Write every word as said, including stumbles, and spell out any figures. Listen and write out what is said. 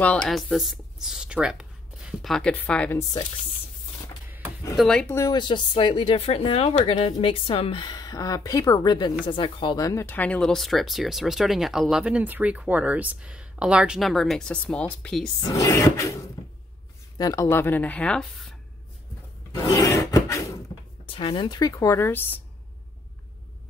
Well as this strip, pocket five and six. The light blue is just slightly different now. We're gonna make some uh, paper ribbons, as I call them. They're tiny little strips here. So we're starting at eleven and three quarters. A large number makes a small piece. Then eleven and a half, ten and three quarters,